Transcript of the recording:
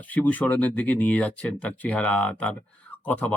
শিবু সোরেনের দিকে নিয়ে যাচ্ছেন, তার চেহারা, তার কথা।